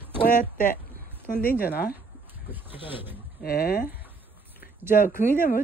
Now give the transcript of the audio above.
こうやって飛んでいいんじゃない？引っかかればいい。じゃあ釘でも。